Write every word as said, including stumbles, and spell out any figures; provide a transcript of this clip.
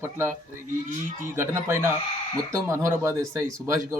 పట్ల ఈ ఈ ఈ ఘటన పైన మొత్తం మనోహరాబాద్ ఎస్ఐ సుభాష్ గౌడ్.